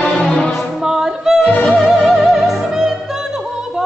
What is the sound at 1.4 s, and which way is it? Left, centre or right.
Music, centre.